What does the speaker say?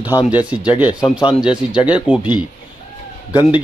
धाम जैसी जगह, शमशान जैसी जगह को भी गंदगी।